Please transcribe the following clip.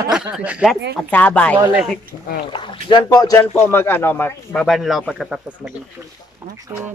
That's a tabay. Diyan po magbabanlaw pagkatapos maligo. Okay.